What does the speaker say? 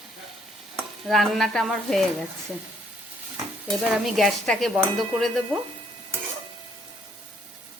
রান্নাটা আমার হয়ে গেছে। এবার আমি গ্যাসটাকে বন্ধ করে দেব।